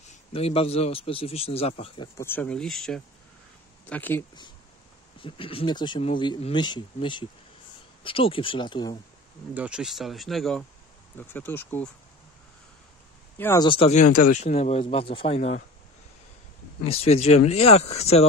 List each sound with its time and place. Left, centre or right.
0.1 s speech: left
2.1 s speech: centre
5.2 s speech: centre
9.5 s speech: centre
13.4 s speech: centre
16.8 s speech: left